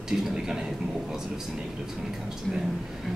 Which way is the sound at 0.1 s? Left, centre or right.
Centre.